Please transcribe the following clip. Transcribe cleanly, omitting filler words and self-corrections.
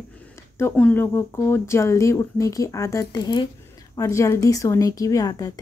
तो उन लोगों को जल्दी उठने की आदत है और जल्दी सोने की भी आदत है।